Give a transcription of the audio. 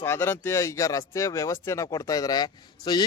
So ಅದರಂತೆ ಈಗ ರಸ್ತೆ ವ್ಯವಸ್ಥೆಯನ್ನ ಕೊಡ್ತಾ ಇದ್ದಾರೆ. ಸೊ ಈ.